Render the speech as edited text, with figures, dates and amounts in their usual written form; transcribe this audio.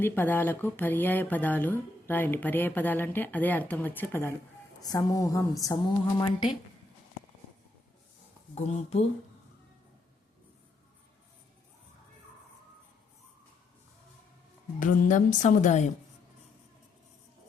పదాలకు పర్యాయ పదాలు రాయండి. పర్యాయ పదాలు అంటే అదే అర్థం వచ్చే పదాలు. సమూహం. సమూహం అంటే గుంపు, బృందం, సముదాయం.